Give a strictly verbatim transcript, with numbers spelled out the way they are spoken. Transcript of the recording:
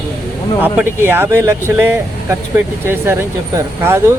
అప్పటికి యాభై లక్షలే ఖర్చు పెట్టి చేశారని చెప్పారు. కాదు.